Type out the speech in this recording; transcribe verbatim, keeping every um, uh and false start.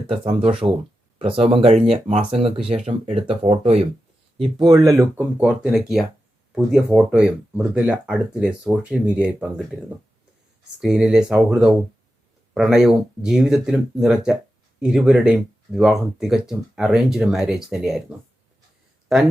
സന്തോഷവും പ്രസവം കഴിഞ്ഞ് മാസങ്ങൾക്ക് ശേഷം എടുത്ത ഫോട്ടോയും ഇപ്പോഴുള്ള ലുക്കും കോർത്തിണക്കിയ പുതിയ ഫോട്ടോയും മൃദുല അടുത്തിടെ സോഷ്യൽ മീഡിയയിൽ പങ്കിട്ടിരുന്നു. സ്ക്രീനിലെ സൗഹൃദവും പ്രണയവും ജീവിതത്തിലും നിറച്ച ഇരുവരുടെയും വിവാഹം തികച്ചും അറേഞ്ച്ഡ് മാരേജ് തന്നെയായിരുന്നു.